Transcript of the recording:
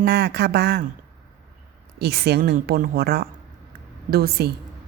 หน้าข้าบ้าง อีกเสียงหนึ่งปนหัวเราะ ดูสิ